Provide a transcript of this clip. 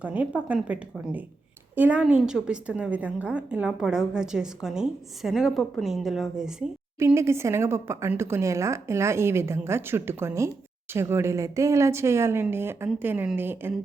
పక్కన పెట్టుకోండి. ఇలా నేను చూపిస్తున్న విధంగా ఇలా పొడవుగా చేసుకొని శనగపప్పుని ఇందులో వేసి పిండికి శనగపప్పు అంటుకునేలా ఇలా ఈ విధంగా చుట్టుకొని చెగోడీలు అయితే ఎలా చేయాలండి. అంతేనండి.